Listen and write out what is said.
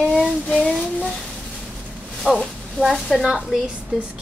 And then, oh, last but not least, this